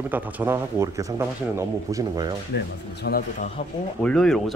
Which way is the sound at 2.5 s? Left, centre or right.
Left.